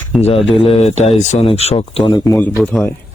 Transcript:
যা দিলে টাইলস অনেক শক্ত, অনেক মজবুত হয়।